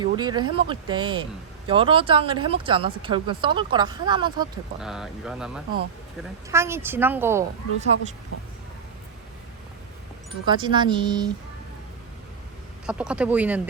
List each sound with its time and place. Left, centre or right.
0.0 s speech: centre
4.8 s speech: centre
10.4 s speech: centre
12.8 s speech: centre